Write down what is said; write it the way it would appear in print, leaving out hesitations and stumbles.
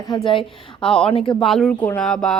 দেখা যায় অনেকে বালুর কোনা বা।